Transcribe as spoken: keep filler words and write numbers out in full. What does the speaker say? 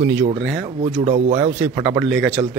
नहीं जोड़ रहे हैं, वो जुड़ा हुआ है, उसे फटाफट लेकर चलते।